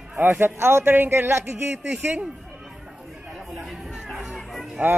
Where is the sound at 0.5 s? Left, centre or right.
Right.